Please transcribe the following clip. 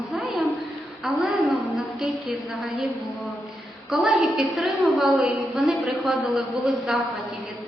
Музеєм, але ну, наскільки взагалі було, колеги підтримували, вони приходили, були в захваті від.